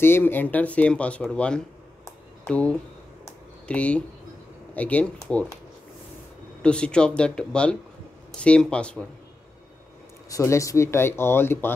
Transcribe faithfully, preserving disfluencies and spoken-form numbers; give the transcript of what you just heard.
Same enter same password one two three again four. To switch off that bulb, same password. So let's we try all the passwords.